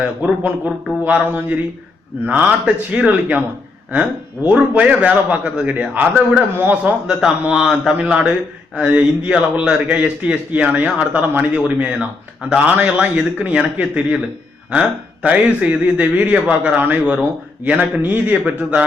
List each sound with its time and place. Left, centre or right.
0.2 s a man's voice: centre
4.4 s a man's voice: centre
7.1 s a man's voice: centre